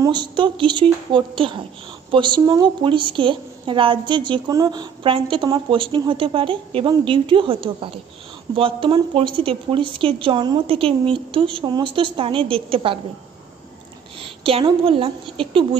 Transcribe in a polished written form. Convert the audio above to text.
সমস্ত কিছুই করতে হয়। পশ্চিমবঙ্গ পুলিশকে রাজ্যের যে কোনো প্রান্তে তোমার পোস্টিং হতে পারে এবং ডিউটিও হতেও পারে। বর্তমান পরিস্থিতিতে পুলিশকে জন্ম থেকে মৃত্যু সমস্ত স্থানে দেখতে পারবে। কেন বললাম একটু।